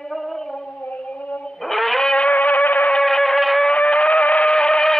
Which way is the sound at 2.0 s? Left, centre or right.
Left.